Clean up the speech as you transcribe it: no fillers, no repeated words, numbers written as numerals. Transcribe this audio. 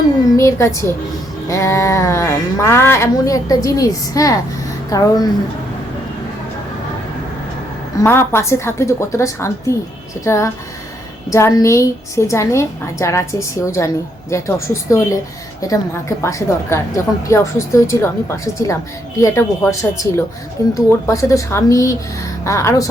মেয়ের কাছে। মা এমনই একটা জিনিস, হ্যাঁ, কারণ মা পাশে থাকলে যে কতটা শান্তি সেটা যার নেই সে জানে, আর যার আছে সেও জানে যে একটা অসুস্থ হলে এটা মাকে পাশে দরকার। যখন টিয়া অসুস্থ হয়েছিল আমি পাশে ছিলাম, টিয়া একটা ভরসা ছিল, কিন্তু ওর পাশে তো স্বামী আরও।